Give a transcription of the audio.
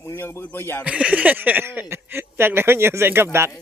มึงยังบืดบ่อยากหรอก จักแล้วเหี่ยวใส่กับดัก